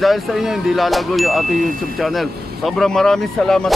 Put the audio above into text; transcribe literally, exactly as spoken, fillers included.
Dahil sa inyo, hindi lalago yung ating YouTube channel. Sobrang maraming salamat.